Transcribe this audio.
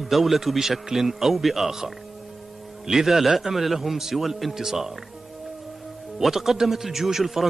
الدولة بشكل أو بآخر، لذا لا أمل لهم سوى الانتصار. وتقدمت الجيوش الفرنسية.